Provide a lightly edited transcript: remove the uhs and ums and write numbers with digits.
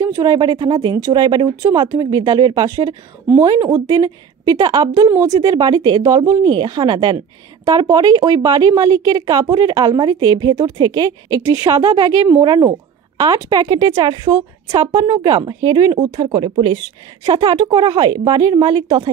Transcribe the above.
চুরাইবাড়ি থানাধীন চুরাইবাড়ি উচ্চ মাধ্যমিক বিদ্যালয়ের পাশের মঈন উদ্দিন পিতা আব্দুল মজিদের বাড়িতে দলবল নিয়ে হানা দেন। তারপরেই ওই বাড়ি মালিকের কাপড়ের আলমারিতে ভেতর থেকে একটি সাদা ব্যাগে মোড়ানো 8 প্যাকেটে 456 গ্রাম হেরোইন উদ্ধার করে পুলিশ। সাথে আটক করা হয় বাড়ির মালিক তথা।